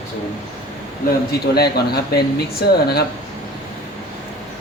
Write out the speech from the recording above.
0เริ่มที่ตัวแรกก่อนนะครับ เป็นมิกเซอร์นะครับ